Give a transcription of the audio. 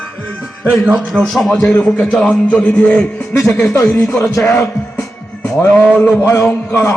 এই নগ্ন সমাজের বুকে জলাঞ্জলি দিয়ে নিজেকে তৈরি করেছে ভয়াল ভয়ঙ্কর।